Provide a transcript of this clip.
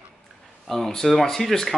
So my teachers